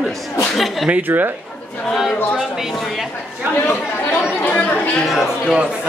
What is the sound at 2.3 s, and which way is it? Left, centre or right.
Speech, centre.